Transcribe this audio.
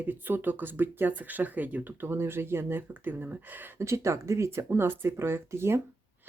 Відсоток збиття цих шахедів, тобто вони вже є неефективними. Значить так, дивіться, у нас цей проект є.